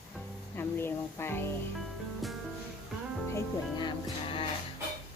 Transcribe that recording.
นำเรียงลงไป ให้สวยงามค่ะ